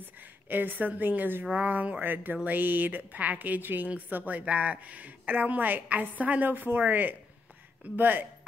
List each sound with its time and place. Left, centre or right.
0.5 s a woman's voice: right
1.4 s a woman's voice: right